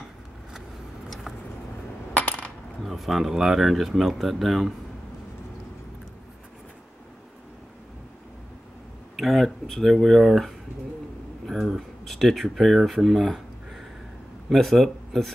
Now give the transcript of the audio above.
I'll find a lighter and just melt that down. Alright, so there we are, our stitch repair from my mess up. Let's